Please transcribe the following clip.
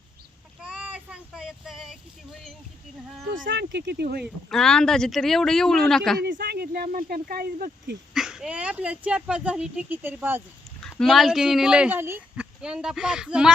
काय सांगता येतंय किती होईल किती नाही. तू सांग की किती होईल. अंदाजे तरी एवढं एवढू नका. मालकिणीने सांगितलं म्हणते काहीच बघ की. ए, आपल्या 4-5 झाली ठीक तरी बाजू. मालकिनीने लय झाली, यंदा 5 झाली.